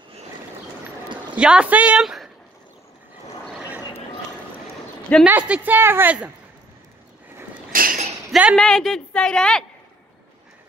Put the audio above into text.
Y'all see him? Domestic terrorism. That man didn't say that.